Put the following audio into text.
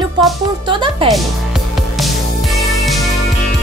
O pó por toda a pele.